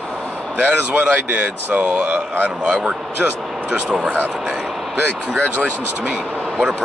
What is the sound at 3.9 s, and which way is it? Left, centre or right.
Speech, right.